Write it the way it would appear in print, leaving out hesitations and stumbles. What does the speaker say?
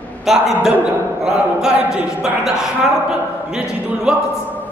قائد دولة وقائد جيش بعد حرب يجد الوقت.